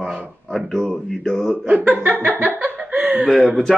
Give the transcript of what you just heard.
I dug, you dug. I dug. Yeah, but y'all.